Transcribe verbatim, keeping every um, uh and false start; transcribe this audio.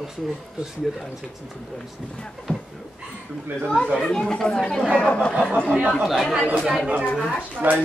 Auch so dosiert einsetzen zum Bremsen. Ja. Zum Klettern ist auch interessant. Die kleine Garage.